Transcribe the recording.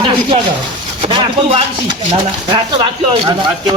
બીક લાગે. ના, તું વાગશી. ના ના. રાત તો વાગ્યો હોય છે.